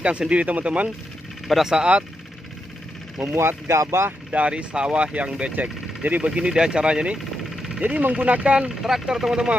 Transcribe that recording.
Sendiri teman-teman pada saat memuat gabah dari sawah yang becek. Jadi begini dia caranya nih. Jadi menggunakan traktor teman-teman.